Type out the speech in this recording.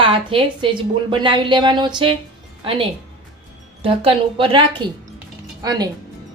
હાથે સેજ બોલ બનાવી લેવાનો છે અને ઢક્કન ઉપર રાખી અને.